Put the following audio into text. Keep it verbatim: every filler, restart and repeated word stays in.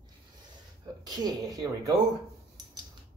Okay, here we go.